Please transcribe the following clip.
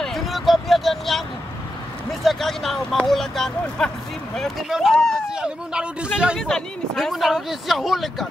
Nilikwambia deni yangu. Mimi sikagi na mahooligan. Nimeunarudishia hivyo. Unaniuliza nini sasa? Nimeunarudishia hooligan.